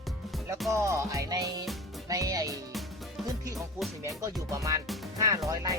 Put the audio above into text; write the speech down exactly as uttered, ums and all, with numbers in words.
แล้วก็ไอในในไอ พื้นที่ของภูสีเมียงก็อยู่ประมาณ ห้าร้อย ไร่